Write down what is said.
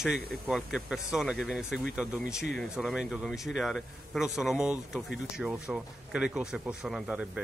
C'è qualche persona che viene seguita a domicilio, in isolamento domiciliare, però sono molto fiducioso che le cose possano andare bene.